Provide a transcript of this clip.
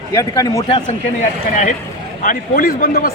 या ठिकाणी मोठ्या संख्येने या ठिकाणी आहेत आणि पोलीस बंदोबस्त.